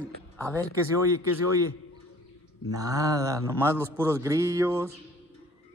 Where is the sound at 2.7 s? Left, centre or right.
Centre.